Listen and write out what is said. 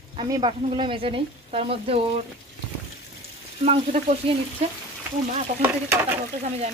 আমি বাসনগুলো মেজে নিই, তার মধ্যে ওর মাংসটা কষিয়ে নিচ্ছে। ও মা কখন থেকে কথা বলতেছে আমি জানি।